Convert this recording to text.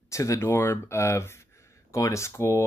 to the norm of going to school.